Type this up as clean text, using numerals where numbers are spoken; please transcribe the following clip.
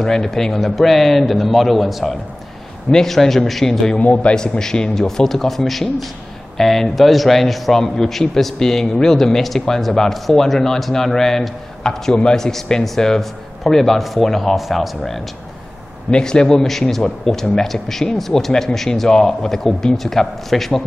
Rand depending on the brand and the model and so on. Next range of machines are your more basic machines, your filter coffee machines. And those range from your cheapest being real domestic ones, about 499 Rand, up to your most expensive, probably about 4,500 Rand. Next level machine is what automatic machines. Automatic machines are what they call bean to cup fresh milk.